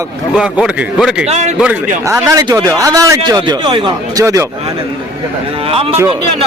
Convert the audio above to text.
കൊടുക്ക് കൊടുക്ക് കൊടുക്ക്. അതാണ് ചോദ്യം, അതാണ് ചോദ്യം. ചോദ്യം.